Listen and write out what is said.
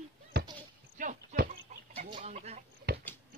Buang ka.